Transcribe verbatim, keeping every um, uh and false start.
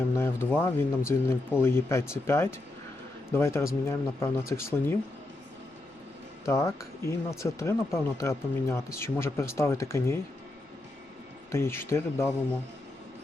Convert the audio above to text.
На F два, він нам звільнив поле Е п'ять, С п'ять. Давайте розміняємо, напевно, цих слонів. Так, і на С три, напевно, треба помінятись. Чи може переставити коней? Та Е чотири давимо.